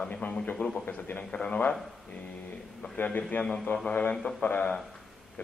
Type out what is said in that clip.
Ahora mismo hay muchos grupos que se tienen que renovar y lo estoy advirtiendo en todos los eventos para que